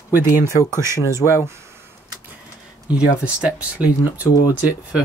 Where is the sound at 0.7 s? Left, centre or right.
Right.